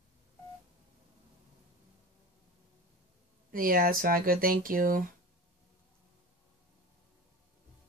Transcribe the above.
Yeah, it's not good. Thank you.